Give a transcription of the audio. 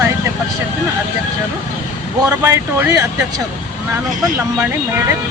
ಸಾಹಿತ್ಯ ಪರಿಷತ್ತಿನ ಅಧ್ಯಕ್ಷರು, ಗೋರ್ಬಾಯಿ ಟೋಳಿ ಅಧ್ಯಕ್ಷರು. ನಾನೊಬ್ಬ ಲಂಬಾಣಿ ಮಹಿಳೆ.